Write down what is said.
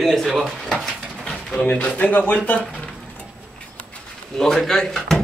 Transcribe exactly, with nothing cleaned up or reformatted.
Viene hacia abajo. Pero mientras tenga vuelta, no se cae.